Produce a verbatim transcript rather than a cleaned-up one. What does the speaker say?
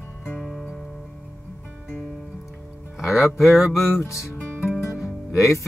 I got a pair of boots, they fit.